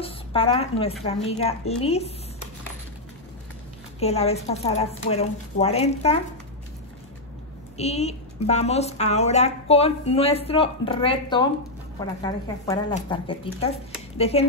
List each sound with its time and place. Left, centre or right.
0.0 s a woman's voice: centre
4.0 s a woman's voice: centre
7.7 s a woman's voice: centre